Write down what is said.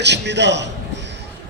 칩니다.